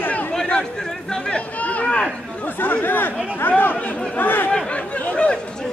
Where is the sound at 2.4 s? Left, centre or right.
Left.